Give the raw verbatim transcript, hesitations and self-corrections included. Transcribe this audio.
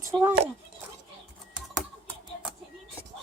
추가해야겠다.